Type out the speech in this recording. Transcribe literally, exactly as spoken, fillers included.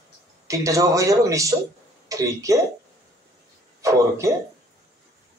তিনটে যোগ হয়ে যাবে নিশ্চয়ই, থ্রি কে, ফোর কে।